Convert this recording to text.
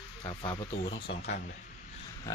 ครับฝาประตูทั้งสองข้างเลย